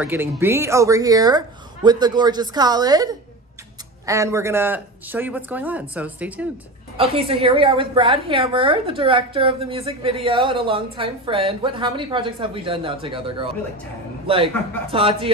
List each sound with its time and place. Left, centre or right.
0.0 s a woman's voice: centre
7.0 s a woman's voice: centre